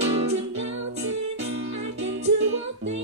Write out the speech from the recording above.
The mountain, I can do all things.